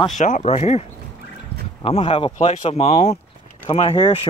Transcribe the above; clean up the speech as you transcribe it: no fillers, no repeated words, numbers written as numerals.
My shop right here. I'm gonna have a place of my own. Come out here.